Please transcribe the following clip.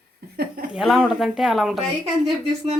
ఎలా ఉంటుందంటే అలా ఉంటుంది. పైకి అని చెప్పి తీసుకున్నాను.